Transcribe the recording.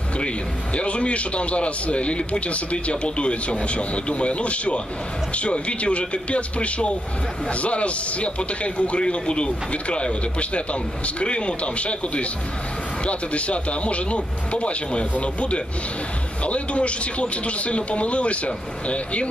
Країн. Я розумію, що там зараз Ліліпутін сидить і аплодує цьому всьому і думає, ну все, все, Віті вже капець прийшов, зараз я потихеньку Україну буду відкраювати. Почне там з Криму, там ще кудись, п'яте, десяте, а може, ну, побачимо, як воно буде. Але я думаю, що ці хлопці дуже сильно помилилися. Їм